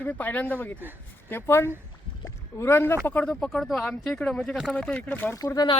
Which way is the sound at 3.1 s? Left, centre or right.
Centre.